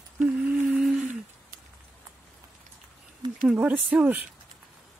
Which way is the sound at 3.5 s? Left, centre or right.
Centre.